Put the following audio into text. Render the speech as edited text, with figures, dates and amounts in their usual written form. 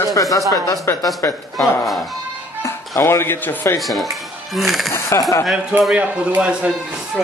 Aspetta, aspetta, aspetta, aspetta. Ah. I wanted to get your face in it. I have to hurry up, otherwise I destroy.